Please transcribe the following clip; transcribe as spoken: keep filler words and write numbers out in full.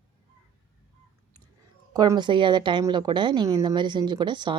குழம்பு செய்யாத டைமில் கூட நீங்கள் இந்த மாதிரி செஞ்சு கூட சா.